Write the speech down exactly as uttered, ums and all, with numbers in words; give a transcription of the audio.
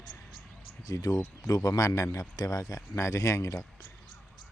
สิดูดูประมาณนั้นครับ แต่ว่าก็น่าจะแห้งอยู่ดอก